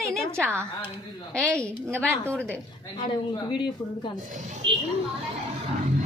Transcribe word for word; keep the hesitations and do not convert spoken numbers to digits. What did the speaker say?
என்னாச்சா? ஏய், இங்க பாரு, தூருது. அட, உங்களுக்கு வீடியோ போடுறதுக்கு அந்த.